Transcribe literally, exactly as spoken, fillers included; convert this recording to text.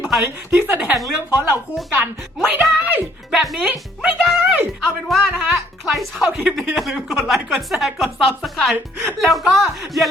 ไบร์ทที่แสดงเรื่องเพราะเราคู่กัน ไม่ได้ แบบนี้ไม่ได้ เอาเป็นว่านะฮะ ใครชอบคลิปนี้อย่าลืมกดไลค์กดแชร์กด subscribe แล้วก็อย่า